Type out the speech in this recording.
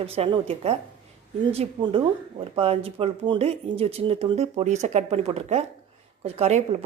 எண்ணெய் ஊற்றிருக்கேன். இஞ்சி பூண்டும் ஒரு 5 பல் பூண்டு, இஞ்சி ஒரு சின்ன துண்டு பொடிசாக கட் பண்ணி போட்டிருக்கேன். கொஞ்சம் கறிவேப்பிலை.